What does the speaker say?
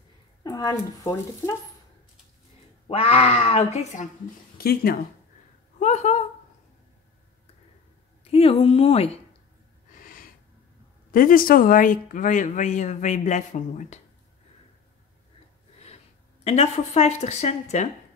En we halen de folie er vanaf. Wauw, kijk dan. Kijk nou. Woehoe. Kijk nou hoe mooi. Dit is toch waar je blij van wordt. En dat voor 50 centen.